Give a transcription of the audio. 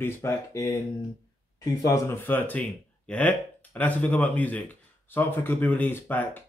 Released back in 2013, yeah? And that's the thing about music. Something could be released back